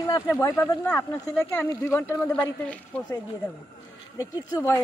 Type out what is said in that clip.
আপনি ভয় পাবেন না, আপনার ছেলেকে আমি 2 ঘন্টার মধ্যে বাড়িতে পৌঁছে দিয়ে দেবো, যে কিচ্ছু ভয়।